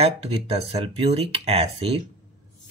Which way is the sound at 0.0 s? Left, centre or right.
Right.